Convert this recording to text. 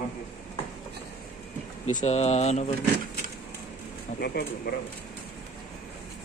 Bisa no problem. No problem, બરાબર.